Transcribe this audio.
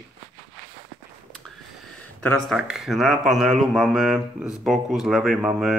Teraz tak, na panelu mamy z boku, z lewej mamy